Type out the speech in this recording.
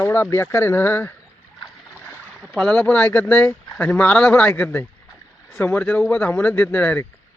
एवढा बेकार आहे ना, पळायला पण ऐकत नाही आणि मारायला पण ऐकत नाही. समोरच्याला उभा थांबूनच देत नाही डायरेक्ट.